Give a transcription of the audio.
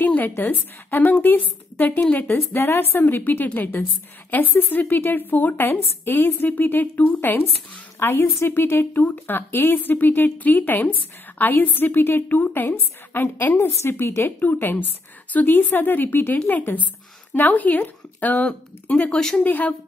Letters. Among these 13 letters, there are some repeated letters. S is repeated 4 times, A is repeated 2 times, I is repeated A is repeated 3 times, I is repeated 2 times, and N is repeated 2 times. So these are the repeated letters. Now here in the question they have